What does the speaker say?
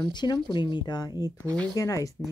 넘치는 분입니다. 이 두 개나 있습니다.